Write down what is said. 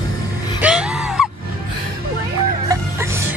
Where?